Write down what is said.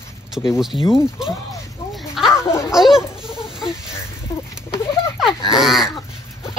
It's okay, was you?